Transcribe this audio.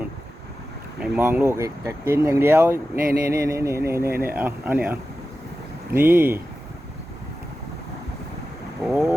ไม่มองลูกอีกจะกินอย่างเดียว นี่นี่นี่นี่นี่นี่นี่เอานี่เอา นี่ โอ้